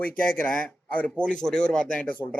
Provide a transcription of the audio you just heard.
போய் கேட்குறேன். அவர் போலீஸ் ஒரே ஒரு வார்த்தை என்கிட்ட சொல்கிறார்.